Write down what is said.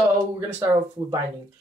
So we're gonna start off with binding.